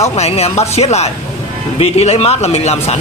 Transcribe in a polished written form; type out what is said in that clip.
Ốc này anh em bắt siết lại. Vị trí lấy mát là mình làm sẵn.